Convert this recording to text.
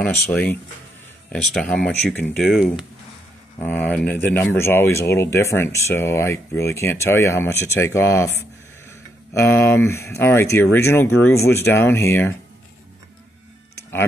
Honestly, as to how much you can do. And the number's always a little different, so I really can't tell you how much to take off. All right, the original groove was down here. I